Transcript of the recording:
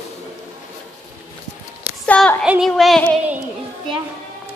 So anyways, yeah.